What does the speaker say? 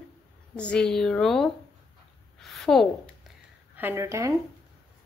0 4, 100.